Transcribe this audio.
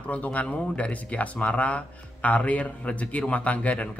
Peruntunganmu dari segi asmara, karir, rezeki rumah tangga, dan